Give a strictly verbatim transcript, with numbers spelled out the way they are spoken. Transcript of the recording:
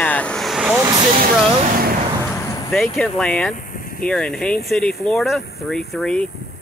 At Polk City Road, vacant land here in Haines City, Florida, three three.